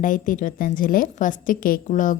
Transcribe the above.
2025 first cake vlog.